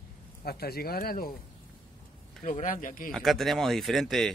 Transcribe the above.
Hasta llegar a lo grande aquí. Acá tenemos diferentes.